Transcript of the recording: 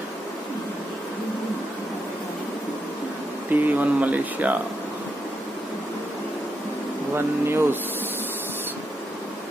TV1 Malaysia, One News.